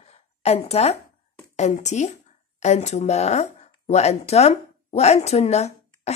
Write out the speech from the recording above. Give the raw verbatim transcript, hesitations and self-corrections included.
أنت، أنت، أنتما، وأنتم، وأنتن.